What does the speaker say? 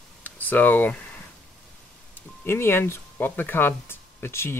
So, in the end, what the card